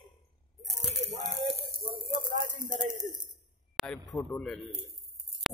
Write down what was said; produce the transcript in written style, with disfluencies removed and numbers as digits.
अरे फोटो ले ले।